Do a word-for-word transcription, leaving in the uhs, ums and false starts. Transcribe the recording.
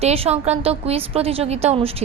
Day সংক্রান্ত quiz প্রতিযোগিতা অনুষ্ঠিত।